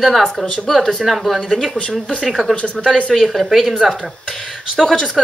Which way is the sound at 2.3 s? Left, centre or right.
Centre.